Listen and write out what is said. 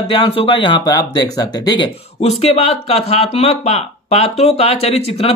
गद्यांश होगा, यहां पर आप देख सकते हैं, ठीक है। उसके बाद कथात्मक पात्रों का चरित्र चित्रण।